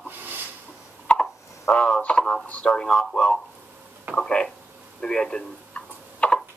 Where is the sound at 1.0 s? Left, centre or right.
Centre.